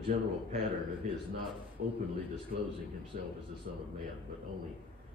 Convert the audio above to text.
General pattern of his not openly disclosing himself as the Son of Man, but only